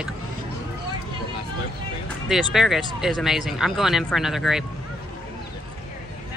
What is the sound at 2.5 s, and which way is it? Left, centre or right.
Speech, centre.